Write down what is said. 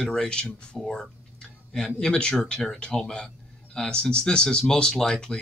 Consideration for an immature teratoma, since this is most likely